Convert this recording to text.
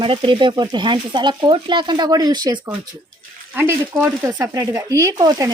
3/4 hands అలా coat లేకుండా కూడా యూస్ చేసుకోవచ్చు. అంటే ఇది కోటుతో సపరేట్గా ఈ కోట్ అనేది.